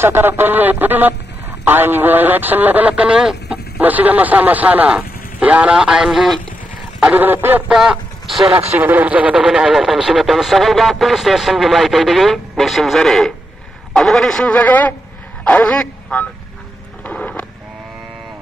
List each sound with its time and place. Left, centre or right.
0.0 s speech: right
3.2 s chicken: centre
3.8 s a man's voice: right; by 6.4 s centre
7.2 s speech: right
7.6 s speech: centre
8.7 s a man's voice: right
9.3 s speech: centre
14.5 s speech: left
17.0 s a sound: left